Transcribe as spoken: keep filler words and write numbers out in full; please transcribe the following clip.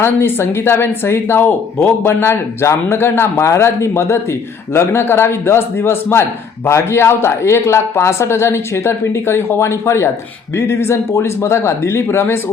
આણંદની સંગીતાબેન સહિતનાઓ ભોગ બનનાર જામનગરના મહારાજની મદદથી લગ્ન કરાવી દસ દિવસમાં જ ભાગી આવતા એક લાખ પાસઠ હજારની છેતરપિંડી કરી હોવાની ફરિયાદ B division police મથકમાં દિલીપ રમેશ.